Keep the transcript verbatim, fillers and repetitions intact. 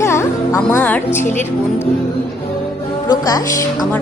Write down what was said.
আমার ছেলের বন্ধু প্রকাশ আমার।